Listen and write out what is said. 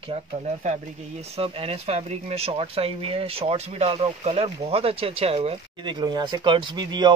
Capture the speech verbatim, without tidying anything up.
क्या colour fabric है ये सब। N S fabric में शॉर्ट्स आई हुई है, शॉर्ट्स भी डाल रहा हूँ, कलर बहुत अच्छे अच्छे आए हुए हैं। ये देख लो, यहाँ से कट्स भी दिया।